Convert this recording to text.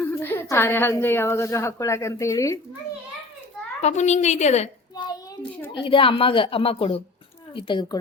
ಆರೆ ಹಂಗ ಯಾವಾಗಾದ್ರೂ ಹಾಕೊಳಕಂತ ಹೇಳಿ. ಪಾಪು, ನಿಂಗೈತಿ ಅದ. ಇದು ಅಮ್ಮಾಗ, ಅಮ್ಮ ಕೊಡು, ಇದು ತೆಗೆದು ಕೊಡು.